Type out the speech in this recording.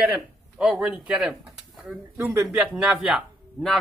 Crème o woni crème ɗum ɓe mbiyata Nivea.